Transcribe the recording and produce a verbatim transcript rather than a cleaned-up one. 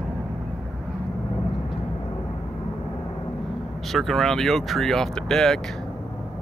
Circling around the oak tree off the deck.